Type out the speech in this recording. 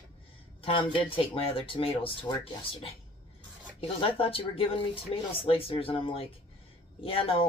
Tom did take my other tomatoes to work yesterday. He goes, I thought you were giving me tomato slicers. And I'm like, yeah, no.